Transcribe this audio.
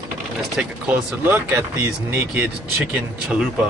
Let's take a closer look at these naked chicken chalupa